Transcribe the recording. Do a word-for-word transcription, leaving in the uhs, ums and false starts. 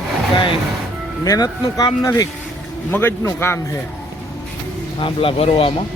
કાંઈ મહેનતનું કામ નથી, મગજનું કામ છે થાંભલા ભરવામાં.